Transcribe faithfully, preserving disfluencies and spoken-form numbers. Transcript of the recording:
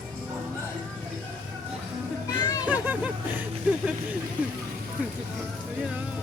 Ayan.